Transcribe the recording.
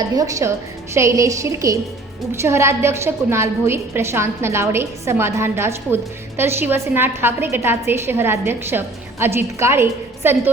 अध्यक्ष शैलेश शिर्के, उपशहराध्यक्ष कुणाल भोईर, प्रशांत नलावडे, समाधान राजपूत, तर शिवसेना ठाकरे गटाचे शहराध्यक्ष अजित काळे, संतोष.